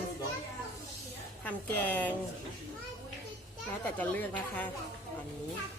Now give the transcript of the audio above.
ทำแกง แล้วแต่จะเลือกนะคะอันนี้